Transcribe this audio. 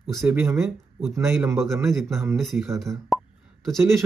उसे भी हमें उतना ही लंबा करना है जितना हमने सीखा था। तो चलिए।